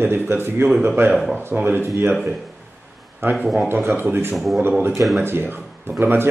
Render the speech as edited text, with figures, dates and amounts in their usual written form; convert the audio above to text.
Il y a des cas de figure où il ne va pas y avoir. Ça, on va l'étudier après. Hein, pour en tant qu'introduction, pour voir d'abord de quelle matière. Donc la matière.